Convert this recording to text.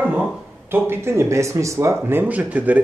To pitanje besmisla ne možete da